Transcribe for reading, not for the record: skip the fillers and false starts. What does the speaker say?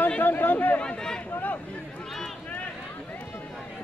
Turn.